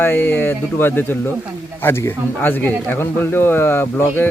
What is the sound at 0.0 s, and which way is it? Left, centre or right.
Speech, left.